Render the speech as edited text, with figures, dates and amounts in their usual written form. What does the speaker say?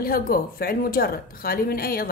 لها go، فعل مجرد خالي من أي.